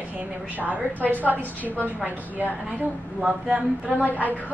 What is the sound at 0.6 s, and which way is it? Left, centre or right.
Speech, right.